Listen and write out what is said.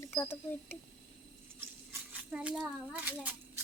എടുക്കാത്ത പോയിട്ട് നല്ല ആളല്ലേ.